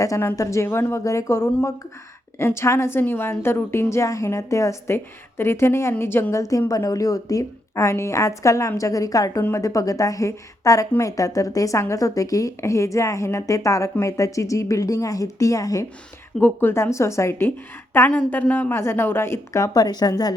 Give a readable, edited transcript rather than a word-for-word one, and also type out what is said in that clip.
त्याच्यानंतर जेवण वगैरे करून मग छान असं निवांत रुटीन जे आहे ना ते असते. तर इथे ना यांनी जंगल थीम बनवली होती आणि आजकाल ना आमच्या घरी कार्टूनमध्ये बघत आहे तारक मेहता, तर ते सांगत होते की हे जे आहे ना ते तारक मेहताची जी बिल्डिंग आहे ती आहे गोकुलधाम सोसायटी. त्यानंतर ना माझा नवरा इतका परेशान झाला.